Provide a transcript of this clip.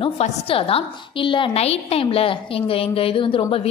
First அதான். இல்லை night டைமில் எங்கள் இது வந்து ரொம்ப.